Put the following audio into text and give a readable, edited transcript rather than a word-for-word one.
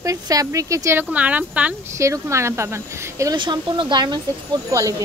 ফ্যাব্রিকে যেরকম আরাম পান সেরকম আরাম পাবেন। এগুলো সম্পূর্ণ garments export quality.